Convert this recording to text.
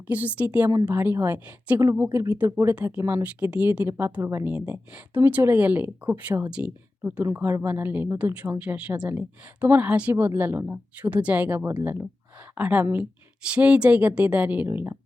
কিছু স্মৃতি এমন ভারী হয় যেগুলো বুকের ভিতর পড়ে থাকে, মানুষকে ধীরে ধীরে পাথর বানিয়ে দেয়। তুমি চলে গেলে খুব সহজেই, নতুন ঘর বানালে, নতুন সংসার সাজালে। তোমার হাসি বদলালো না, শুধু জায়গা বদলালো। আর আমি সেই জায়গাতে দাঁড়িয়ে রইলাম।